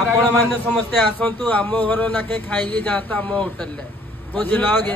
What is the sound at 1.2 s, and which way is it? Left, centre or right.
A man's voice, centre.